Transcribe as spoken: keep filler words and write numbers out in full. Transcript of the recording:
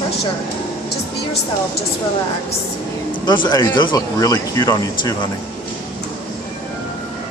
Pressure. Just be yourself. Just relax. Those, hey, those look really cute on you too, honey.